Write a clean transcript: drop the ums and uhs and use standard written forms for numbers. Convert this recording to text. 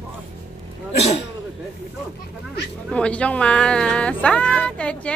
Ua zoo mas xav cai.